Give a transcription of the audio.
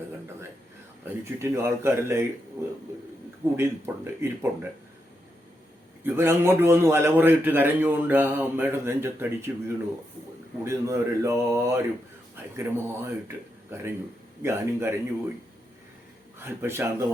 കണ്ടത്. അതിന് ചുറ്റിനും ആൾക്കാരെല്ലാം കൂടി ഇരിപ്പുണ്ട്. ഇവനങ്ങോട്ട് വന്നു അലമുറയിട്ട് കരഞ്ഞുകൊണ്ട് ആ അമ്മയുടെ നെഞ്ചത്തടിച്ച് വീണു. കൂടി നിന്നവരെല്ലാവരും ഭയങ്കരമായിട്ട് കരഞ്ഞു. ഞാനും കരഞ്ഞുപോയി. അല്പശാന്തമായി.